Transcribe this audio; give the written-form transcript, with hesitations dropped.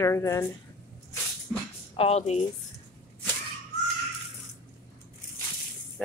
Than Aldi's.